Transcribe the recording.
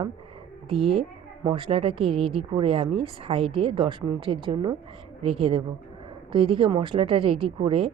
দিয়ে মশলাটাকে রেডি করে আমি সাইডে 10 মিনিটের জন্য রেখে দেব। তো এদিকে মশলাটা রেডি করে।